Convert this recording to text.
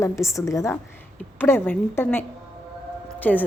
అనిపిస్తుంది కదా, ఇప్పుడే వెంటనే చేసే.